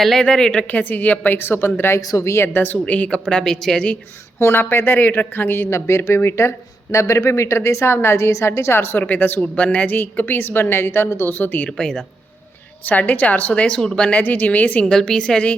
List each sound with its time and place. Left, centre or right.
0.0 s speech: centre
0.7 s a woman's voice: left
2.0 s speech: left
2.5 s a woman's voice: left
4.4 s a woman's voice: left
11.8 s speech: centre
12.8 s a woman's voice: left
14.9 s speech: centre